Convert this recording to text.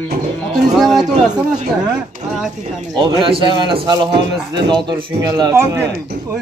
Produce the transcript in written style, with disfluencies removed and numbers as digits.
Xotiningizga ham aytaverasiz mana shu gapni. Ha, ayting kameraga. Obunachilar, mana Salihonimizni noto'g'ri tushunganlar uchun. Olib bering.